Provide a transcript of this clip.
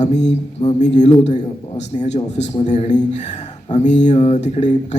मी गेलो होतो स्नेहाच्या ऑफिसमध्ये आणि आम्ही तिकडे काही.